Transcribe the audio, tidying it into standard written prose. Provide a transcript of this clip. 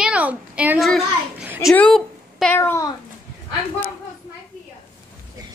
Channel, Andrew, Drew Barron. I'm going to post my videos.